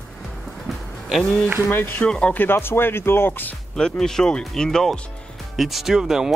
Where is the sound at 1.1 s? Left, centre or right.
Centre.